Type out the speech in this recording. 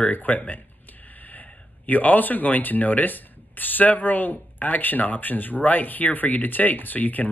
Equipment. You're also going to notice several action options right here for you to take. So you can